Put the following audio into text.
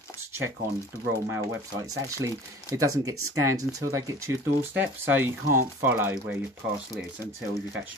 to check on the Royal Mail website, it's actually, it doesn't get scanned until they get to your doorstep, so you can't follow where your parcel is until you've actually